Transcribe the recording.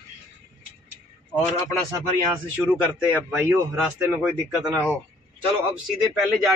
और अपना सफर यहाँ से शुरू करते हैं। अब भाइयों रास्ते में कोई दिक्कत ना हो। चलो अब सीधे पहले जा।